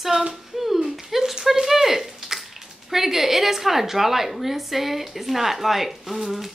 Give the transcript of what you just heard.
So, it's pretty good. Pretty good. It is kind of dry, like Rhea said. It's not like,